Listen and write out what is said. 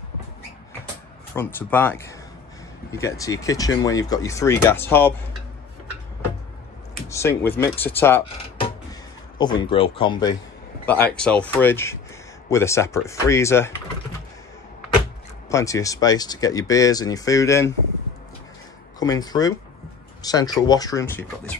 Front to back, you get to your kitchen where you've got your 3 gas hob, sink with mixer tap, oven grill combi, that XL fridge with a separate freezer, plenty of space to get your beers and your food in. Coming through, central washroom, so you've got this